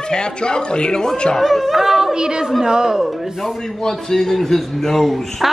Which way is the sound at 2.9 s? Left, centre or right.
Centre.